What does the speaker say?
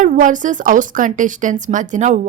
Versus house contestants మధ్యన.